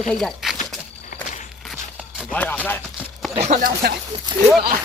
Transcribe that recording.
થઈ જાય. ભાઈ આગળ.